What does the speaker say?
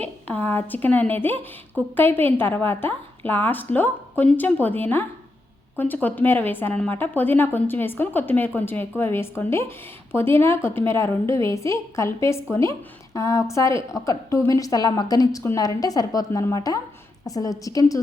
Chicken అనేది cook అయిపోయిన తర్వాత లాస్ట్లో కొంచెం పుదీనా, కొంచెం కొత్తిమీర వేసాను అనమాట. పుదీనా కొంచెం వేసుకొని కొత్తిమీర కొంచెం ఎక్కువ వేసుకోండి. పుదీనా కొత్తిమీర రెండు వేసి కలిపేసుకొని ఒకసారి ఒక 2 మినిట్స్ అలా మగ్గనిచ్చుకున్నారంటే సరిపోతుంది అనమాట. అసలు చికెన్.